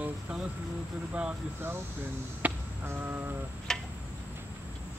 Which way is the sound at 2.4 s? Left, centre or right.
Right.